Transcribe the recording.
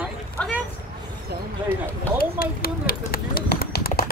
Okay. Oh my goodness.